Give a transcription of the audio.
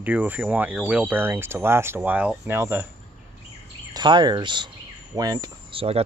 Do if you want your wheel bearings to last a while. Now the tires went, so I got